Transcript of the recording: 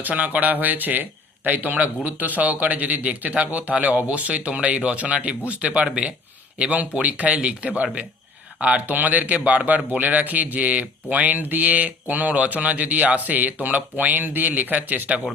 রচনা করা হয়েছে, তাই তোমরা গুরুত্ব সহকারে যদি দেখতে থাকো তাহলে অবশ্যই তোমরা এই রচনাটি বুঝতে পারবে এবং পরীক্ষায় লিখতে পারবে। আর তোমাদেরকে বারবার বলে রাখি যে পয়েন্ট দিয়ে কোনো রচনা যদি আসে তোমরা পয়েন্ট দিয়ে লেখার চেষ্টা করবে।